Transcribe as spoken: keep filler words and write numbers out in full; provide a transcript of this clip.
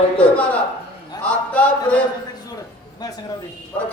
महाराज, आतापर्यंत. माझ्या संग राहू दे. बरं.